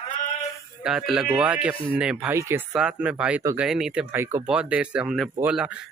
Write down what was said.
दांत लगवा के अपने भाई के साथ में, भाई तो गए नहीं थे, भाई को बहुत देर से हमने बोला।